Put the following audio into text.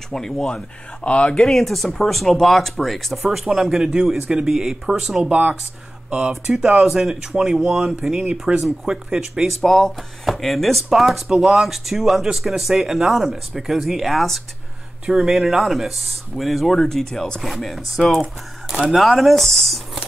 21. Getting into some personal box breaks. The first one I'm going to do is going to be a personal box of 2021 Panini Prizm Quick Pitch Baseball. And this box belongs to, I'm just going to say anonymous, because he asked to remain anonymous when his order details came in. So, anonymous,